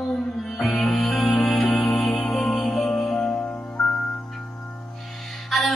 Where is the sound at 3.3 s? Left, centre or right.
Left.